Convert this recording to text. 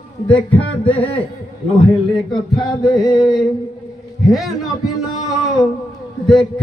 ଦେଖା ଦେ, ନହେଲେ କଥା ଦେ। ହେ ନବୀନ, ଦେଖା।